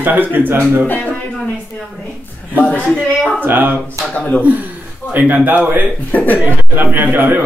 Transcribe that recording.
Estaba escuchando. Me voy con este hombre. Vale, sí. Te veo. Chao. Sácamelo. Encantado, ¿eh? Es la primera vez que la veo.